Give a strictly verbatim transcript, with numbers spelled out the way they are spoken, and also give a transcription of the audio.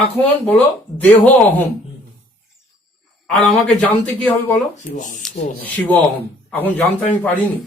এখন বলো দেহ অহম, আর আমাকে জানতে কি হবে বলো? শিব অহম। এখন জানতে আমি পারিনি।